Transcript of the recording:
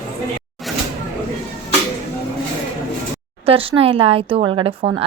ದರ್ಶನ ಎಲ್ಲ ಆಯಿತು. ಒಳಗಡೆ ಫೋನ್.